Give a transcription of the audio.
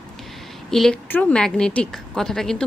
electromagnetic কথাটা কিন্তু